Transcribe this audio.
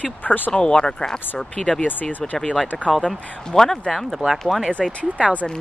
Two personal watercrafts, or PWCs, whichever you like to call them. One of them, the black one, is a 2009.